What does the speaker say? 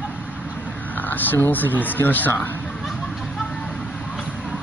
下関に着きました。